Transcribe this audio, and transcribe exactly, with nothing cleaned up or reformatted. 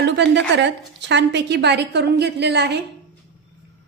चालू बंद करत छानपैकी बारीक करून घेतलेला आहे.